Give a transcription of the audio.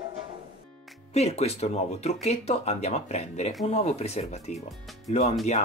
Per questo nuovo trucchetto andiamo a prendere un nuovo preservativo. Lo andiamo